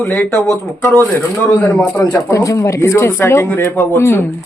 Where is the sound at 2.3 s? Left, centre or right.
Left.